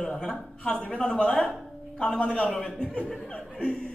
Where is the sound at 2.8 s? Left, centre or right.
Centre.